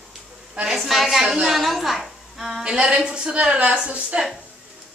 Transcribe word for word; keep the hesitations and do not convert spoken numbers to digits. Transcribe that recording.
Es margarina não vai. Ah. El reforzador la hace usted.